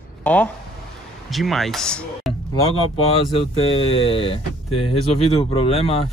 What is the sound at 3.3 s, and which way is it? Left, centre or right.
Speech, centre.